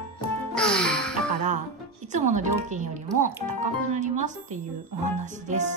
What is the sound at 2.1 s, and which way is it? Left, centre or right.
Speech, right.